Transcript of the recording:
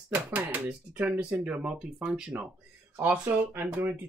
The plan is to turn this into a multifunctional. Also, I'm going to